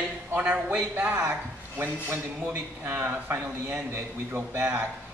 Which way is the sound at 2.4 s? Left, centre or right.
Right.